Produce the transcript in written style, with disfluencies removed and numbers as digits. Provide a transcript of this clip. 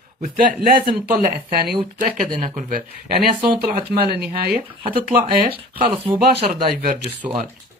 لازم تطلع الثانية وتتأكد انها converge. يعني هسه هون طلعت ما لا نهاية، حتطلع إيش؟ خلص مباشرة diverge السؤال.